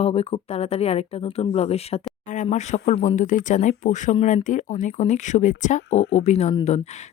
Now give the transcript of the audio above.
হবে খুব তাড়াতাড়ি আরেকটা নতুন ব্লগের সাথে। আর আমার সকল বন্ধুদের জানাই পৌষ সংক্রান্তির অনেক অনেক শুভেচ্ছা ও অভিনন্দন।